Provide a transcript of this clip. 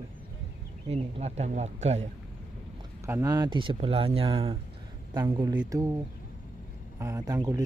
Ini ladang warga ya. Karena di sebelahnya tanggul itu,